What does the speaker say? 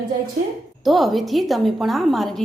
જાય છે. તો હવેથી તમે પણ આ મારી